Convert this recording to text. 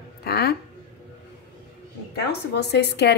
tá? Então, se vocês querem